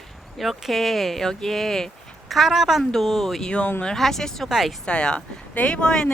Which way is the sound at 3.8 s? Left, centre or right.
Centre.